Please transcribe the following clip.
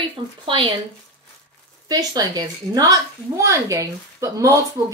From playing Fishland games. Not one game, but multiple